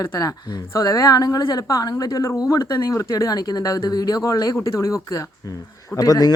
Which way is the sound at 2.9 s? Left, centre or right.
Left.